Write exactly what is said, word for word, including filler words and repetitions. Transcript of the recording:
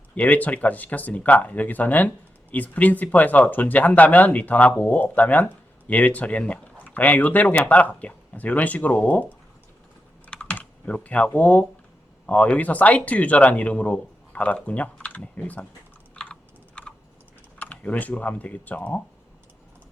예외 처리까지 시켰으니까 여기서는 is principal에서 존재한다면 return하고 없다면 예외 처리했네요. 자, 그냥 이대로 그냥 따라갈게요. 그래서 이런 식으로 이렇게 하고 어, 여기서 site user란 이름으로 받았군요. 네, 여기서는 네, 이런 식으로 가면 되겠죠.